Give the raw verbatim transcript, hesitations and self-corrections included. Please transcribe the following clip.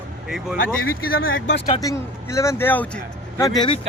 এই বলবো। আর ডেভিডকে যেন একবার স্টার্টিং ইলেভেন দেওয়া উচিত, কারণ ডেভিড।